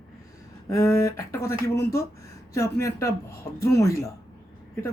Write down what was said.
একটা কথা কি বলুন তো, যে আপনি একটা ভদ্র মহিলা, এটা।